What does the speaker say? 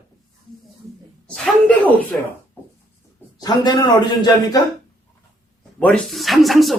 상대가 없어요. 상대는 어디 존재합니까? 머리 상상 속.